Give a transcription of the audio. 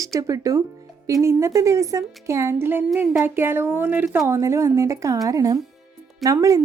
ഇഷ്ടപ്പെട്ടു. പിന്നെ ഇന്നത്തെ ദിവസം ക്യാൻഡിൽ തന്നെ ഉണ്ടാക്കിയാലോ എന്നൊരു തോന്നൽ വന്നതിന്റെ കാരണം നമ്മൾ.